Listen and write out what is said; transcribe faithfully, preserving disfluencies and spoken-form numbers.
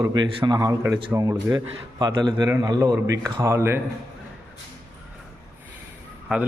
ஒரு ஸ்பேஷியஸான ஹால் கிடச்சிரும் உங்களுக்கு. பார்த்தாலே தெரியும், நல்ல ஒரு பிக் ஹாலு. அதில்.